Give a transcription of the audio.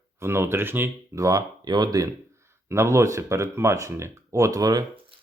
Внутрішній 2 і 1. На блоці передбачені отвори.